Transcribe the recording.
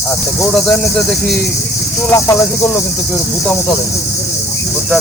আচ্ছা, গরুটা তো এমনিতে দেখি একটু লাফালাফি করলো, কিন্তু কেউ ভূতা মুতা দেয় না। ভুট্টা।